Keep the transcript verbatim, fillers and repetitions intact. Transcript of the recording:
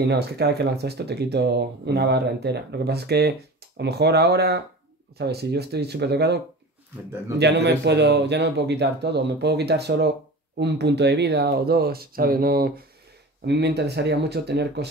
No, es que cada vez que lanzo esto te quito una barra entera. Lo que pasa es que a lo mejor ahora, ¿sabes? Si yo estoy súper tocado, No te ya no me puedo, interesa, claro. ya no me puedo quitar todo. Me puedo quitar solo un punto de vida o dos, ¿sabes? No, a mí me interesaría mucho tener cosas.